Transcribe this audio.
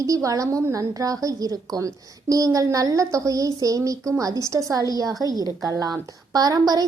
நிதி வளமும் நன்றாக இருக்கும். நீங்கள் நல்ல தொகையை சேமிக்கும் அதிர்ஷ்டசாலியாக இருக்கலாம். பரம்பரை.